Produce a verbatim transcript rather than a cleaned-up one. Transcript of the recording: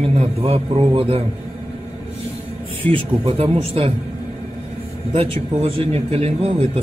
Именно два провода в фишку, потому что датчик положения коленвала — это